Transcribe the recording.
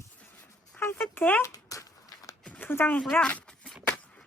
한 세트에 2장이고요.